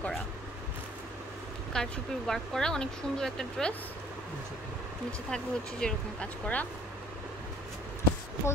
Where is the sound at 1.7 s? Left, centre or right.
Centre.